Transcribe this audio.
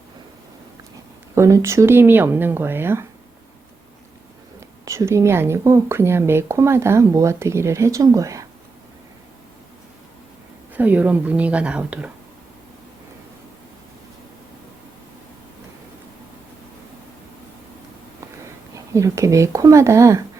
이거는 줄임이 없는 거예요. 줄임이 아니고 그냥 매 코마다 모아뜨기를 해준 거예요. 그래서 이런 무늬가 나오도록. 이렇게 매 코마다.